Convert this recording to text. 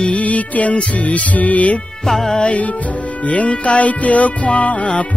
已经是失败，应该著看。